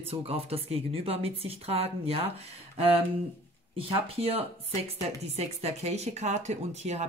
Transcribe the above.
Bezug auf das Gegenüber mit sich tragen, ja. Ich habe hier die Sechs der Kelche-Karte und hier habe